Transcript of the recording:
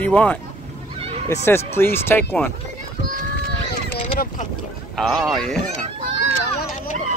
You want? It says, please take one. It's a little pumpkin. Oh, yeah. I want.